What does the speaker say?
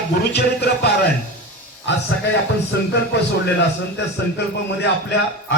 गुरुचरित्र पारायण आज सकाळी आपण संकल्प सोडलेला असेल, त्या संकल्पामध्ये आपल्या.